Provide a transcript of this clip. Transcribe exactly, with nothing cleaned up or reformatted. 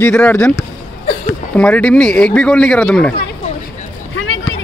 जीत रहे अर्जुन, तुम्हारी टीम नहीं एक भी गोल नहीं करा तुमने। हमें कोई।